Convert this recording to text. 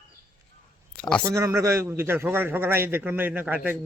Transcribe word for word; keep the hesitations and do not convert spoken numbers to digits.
কখন আমরা সকালে সকালে আইয়ে দেখলাম না, এই কাজটা।